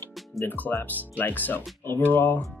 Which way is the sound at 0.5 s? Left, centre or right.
Left.